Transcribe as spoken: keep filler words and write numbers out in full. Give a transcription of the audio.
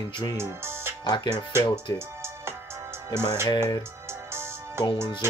Dream. I can felt it in my head, going zoom.